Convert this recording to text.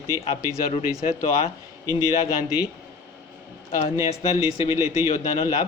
આપવી જરૂરી છે. તો આ ઇન્દિરા ગાંધી નેશનલ ડિસેબિલિટી યોજનાનો લાભ.